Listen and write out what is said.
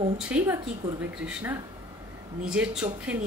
পৌঁছেই বা কি করবে কৃষ্ণা? নিজের চোখে।